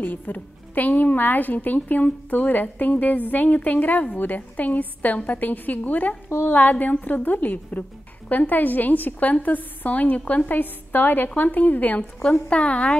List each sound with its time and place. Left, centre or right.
0.0 s a woman's voice: left
12.2 s a woman's voice: left